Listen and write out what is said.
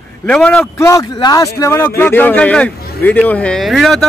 11 o'clock, last 11 o'clock drunk and drive. Video है। Video.